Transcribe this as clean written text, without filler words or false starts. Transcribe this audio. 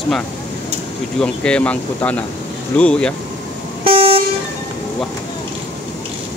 Tujuan ke Mangkutana. Lu ya. Wah.